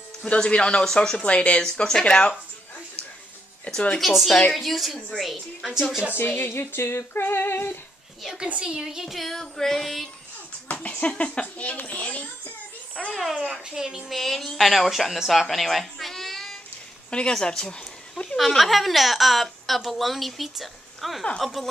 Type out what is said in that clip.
For those of you who don't know what Social Blade is, go check it out. It's a really cool site. You can see your YouTube grade on Social Blade. You can see your YouTube grade. Yeah. You can see your YouTube grade. Handy Manny. I don't want to watch Handy Manny. I know, we're shutting this off anyway. What are you guys up to? What are you eating? I'm having a bologna pizza. I don't know. A bologna.